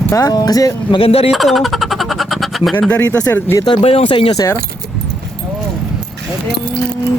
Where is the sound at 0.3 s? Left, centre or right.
Left.